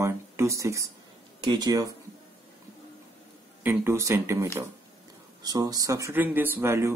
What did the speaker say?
26 kgf into centimeter. So substituting this value